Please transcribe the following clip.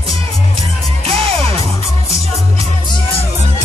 Go!